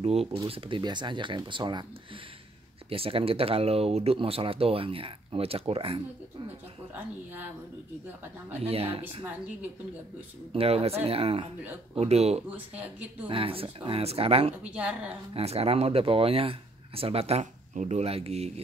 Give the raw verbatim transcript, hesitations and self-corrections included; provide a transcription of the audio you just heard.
Wudhu, wudhu seperti biasa aja kayak sholat. Biasa kan kita kalau wudhu mau sholat doang ya, mau baca Quran. Iya gitu, baca Quran iya, wudhu juga kadang-kadang ya Iya. habis mandi biarpun nggak habis wudhu apa Enggak, enggak, ya, ambil ambil wudhu. wudhu saya gitu, Nah, se- nah mandi suka ngambil wudhu sekarang, tapi jarang. nah sekarang mau udah pokoknya asal batal wudhu lagi gitu.